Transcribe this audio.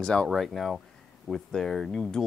Out right now with their new dual.